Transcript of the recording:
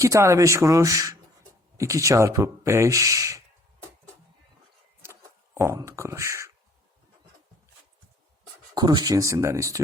2 tane 5 kuruş, 2 çarpı 5, 10 kuruş. Kuruş cinsinden istiyor.